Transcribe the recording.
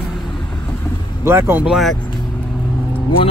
Black on black. One.